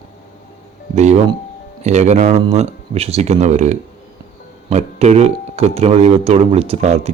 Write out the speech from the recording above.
ദൈവം ഏകനാണെന്ന് വിശ്വസിക്കുന്നവർ മറ്റൊരു കൃത്രിമ ദൈവത്തോടും വിളിച്ച്.